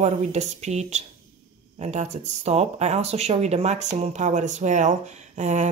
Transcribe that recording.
With the speed, and that's it, stop. I also show you the maximum power as well.